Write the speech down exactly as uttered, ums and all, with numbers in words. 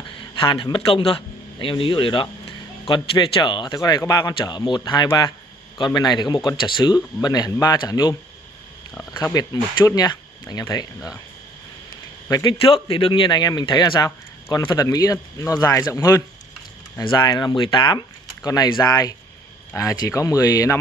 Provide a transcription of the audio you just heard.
Hàn phải mất công thôi, anh em lưu ý điều đó. Còn về trở thì con này có ba con trở, một, hai, ba. Con bên này thì có một con trở sứ, bên này hẳn ba trở nhôm. Đó, khác biệt một chút nhá, anh em thấy đó. Về kích thước thì đương nhiên anh em mình thấy là sao, con phân tần Mỹ nó, nó dài rộng hơn, dài nó là mười tám, con này dài à, chỉ có mười lăm.